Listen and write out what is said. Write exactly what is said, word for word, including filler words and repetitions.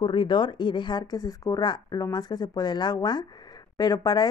Escurridor y dejar que se escurra lo más que se puede el agua, pero para